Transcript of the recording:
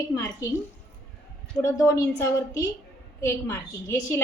एक मार्किंग, पुढं 2 इंचावरती एक मार्किंग, हे शिलाई.